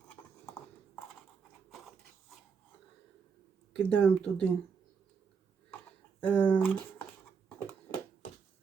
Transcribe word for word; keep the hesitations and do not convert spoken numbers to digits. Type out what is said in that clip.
Кидаємо туди е,